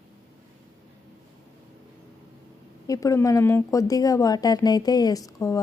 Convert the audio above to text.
ఇప్పుడు మనము కొద్దిగా వాటర్ని అయితే వేసుకోవాలి.